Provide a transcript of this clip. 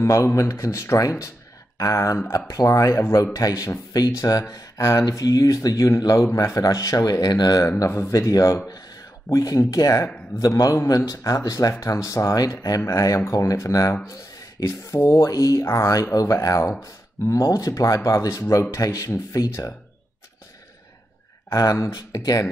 Moment constraint and apply a rotation theta. And if you use the unit load method, I show it in another video, we can get the moment at this left-hand side, MA I'm calling it for now, is 4EI over L multiplied by this rotation theta. And again,